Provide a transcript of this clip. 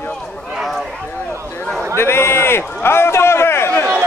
Diri. Ayo, Bove!